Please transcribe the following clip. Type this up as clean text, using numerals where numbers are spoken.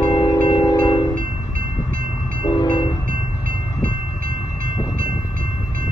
(no speech)